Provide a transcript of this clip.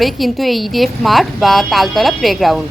কিন্তু এই ইডিএফ মাঠ বা তালতলা প্লেগ্রাউন্ড।